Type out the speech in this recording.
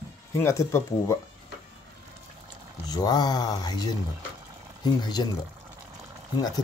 ꯍꯤꯡ ꯑꯊꯤꯠꯄ ꯄꯨꯕ, ꯖ꯭ꯋꯥ ꯍꯩꯖꯤꯟꯕ, ꯍꯤꯡ ꯍꯩꯖꯤꯟꯕ, ꯍꯤꯡ ꯑꯊꯤꯠ꯫